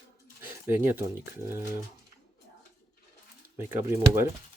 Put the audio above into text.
Nie tonik. Makeup Remover.